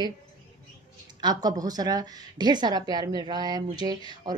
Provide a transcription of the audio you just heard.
आपका बहुत सारा ढेर सारा प्यार मिल रहा है मुझे और।